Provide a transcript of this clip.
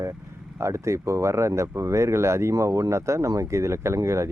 அடுத்து இப்போ வர்ற இந்த வேர்கள் அதிகமாக ஓடினா தான் நமக்கு இதில் கிழங்குகள் அதிகம்.